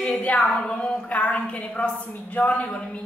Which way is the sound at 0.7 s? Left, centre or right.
Centre.